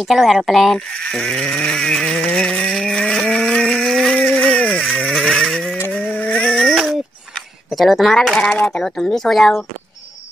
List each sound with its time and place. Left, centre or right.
0.1 s speech: centre
0.7 s speech: left
2.2 s a sound: centre
4.1 s vehicle: centre
5.9 s a sound: left
6.5 s a sound: centre
7.7 s speech: centre
8.5 s speech: left
8.9 s speech: centre